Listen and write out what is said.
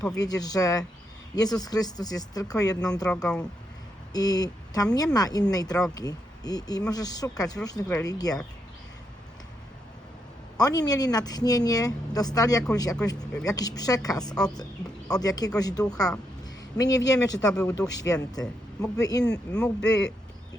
Powiedzieć, że Jezus Chrystus jest tylko jedną drogą i tam nie ma innej drogi. I możesz szukać w różnych religiach. Oni mieli natchnienie, dostali jakiś przekaz od jakiegoś ducha. My nie wiemy, czy to był Duch Święty. Mógłby.